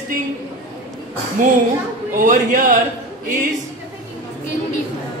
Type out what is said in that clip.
Move over here is King d5.